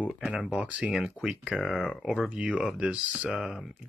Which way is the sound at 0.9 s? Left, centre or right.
Centre.